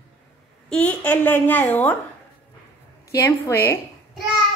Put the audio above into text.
Y el leñador, ¿quién fue?